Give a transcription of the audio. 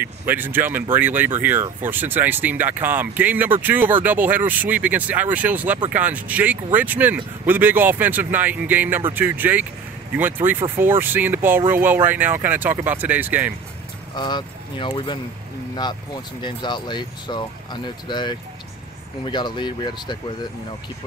Ladies and gentlemen, Brady Laber here for CincinnatiSteam.com. Game number 2 of our doubleheader sweep against the Irish Hills Leprechauns. Jake Richmond with a big offensive night in game number 2. Jake, you went 3 for 4, seeing the ball real well right now. Kind of talk about today's game. You know, we've been not pulling some games out late, so I knew today when we got a lead, we had to stick with it and, you know, keep